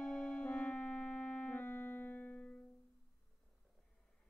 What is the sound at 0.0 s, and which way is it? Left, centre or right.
Music, centre.